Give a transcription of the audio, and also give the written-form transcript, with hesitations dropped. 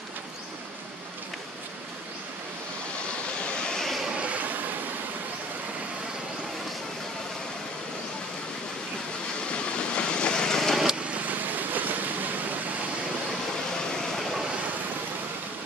(no speech)